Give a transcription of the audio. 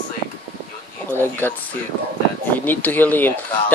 Oleg got sick. You need to heal him.